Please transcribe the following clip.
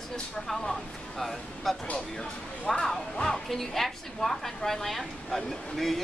Business for how long? About 12 years. Wow, wow. Can you actually walk on dry land? New.